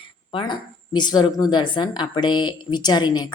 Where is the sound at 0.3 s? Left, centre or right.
Centre.